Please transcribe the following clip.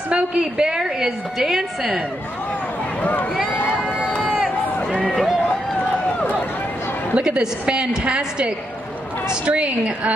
Smokey Bear is dancing. Yes! Look at this fantastic string.